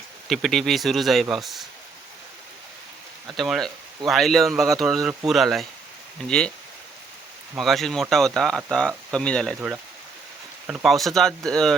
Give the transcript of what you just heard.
टिपी टिपी सुरूच आहे पाऊस. त्यामुळे वाहिल्यावर बघा थोडा थोडा पूर आला आहे. म्हणजे मगाशीच मोठा होता, आता कमी झाला आहे थोडा. पण पावसाचा आज.